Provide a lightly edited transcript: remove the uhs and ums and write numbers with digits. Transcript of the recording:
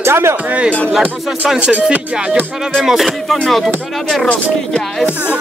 ¡Cambio! Hey, la cosa es tan sencilla, yo cara de mosquito no, tu cara de rosquilla. Es